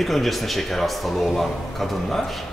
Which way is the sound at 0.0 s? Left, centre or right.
Centre.